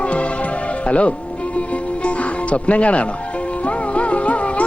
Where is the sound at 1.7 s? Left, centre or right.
Left.